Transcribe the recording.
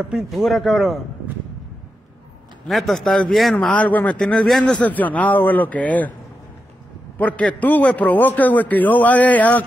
Pintura, cabrón. Neta, estás bien mal, güey. Me tienes bien decepcionado, güey, lo que es. Porque tú, güey, provocas, güey, que yo vaya y haga.